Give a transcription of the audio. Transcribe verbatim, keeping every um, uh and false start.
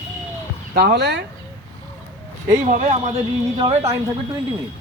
তাহলে এইভাবে আমাদের রিডিং নিতে হবে, টাইম থাকবে টোয়েন্টি মিনিট।